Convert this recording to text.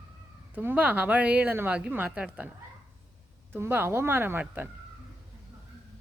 ತುಂಬ ಅವಹೇಳನವಾಗಿ ಮಾತಾಡ್ತಾನೆ, ತುಂಬ ಅವಮಾನ ಮಾಡ್ತಾನೆ.